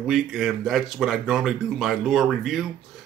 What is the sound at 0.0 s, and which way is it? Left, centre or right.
Speech, centre.